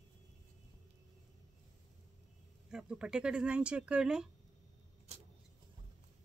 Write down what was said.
आप दुपट्टे का डिज़ाइन चेक कर लें।